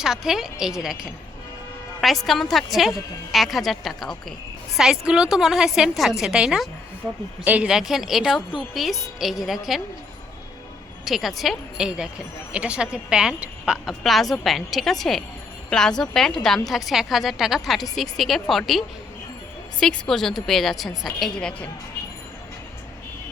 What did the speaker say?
সাথে এই যে দেখেন, প্রাইস কেমন থাকছে? 1000 টাকা। ওকে, সাইজগুলো তো মনে হয় সেম থাকছে, তাই না? এই যে দেখেন, এটাও টু পিস। এই যে দেখেন, ঠিক আছে। এই দেখেন, এটার সাথে pant, palazzo pant, ঠিক আছে? প্লাজো প্যান্ট, দাম থাকছে 1000 টাকা। 36 থেকে 46 পর্যন্ত পেয়ে যাচ্ছেন স্যার। এই যে দেখেন।